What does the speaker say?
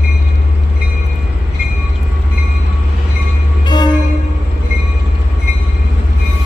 (no speech)